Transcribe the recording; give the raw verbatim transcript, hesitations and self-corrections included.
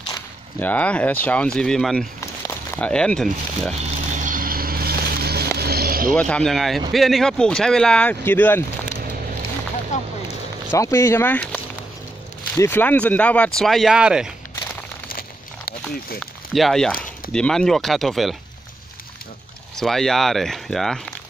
Ja, erst schauen Sie, wie man ernten. Ja. ดูว่าทำยังไง พี่อันนี้เขาปลูกใช้เวลากี่เดือน สองปีใช่ไหม Die Pflanzen dauert zwei Jahre. Ja, ja, die Maniok-Kartoffel. Zwei Jahre, ja.